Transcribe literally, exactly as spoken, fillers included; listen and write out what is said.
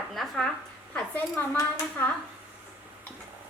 นะคะ ผัดเส้นมาม่านะคะ